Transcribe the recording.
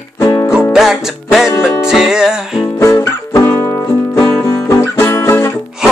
Go back to bed, my dear.